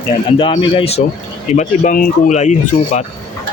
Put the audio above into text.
Yan, ang dami guys, oh. Iba't ibang kulay, sukat.